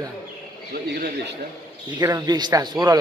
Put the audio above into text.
Bu 25dan. 25dan so'ralib.